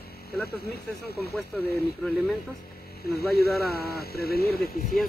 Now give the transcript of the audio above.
Quelatos Mix es un compuesto de microelementos que nos va a ayudar a prevenir deficiencias.